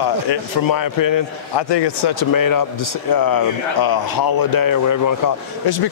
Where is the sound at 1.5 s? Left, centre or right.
Left.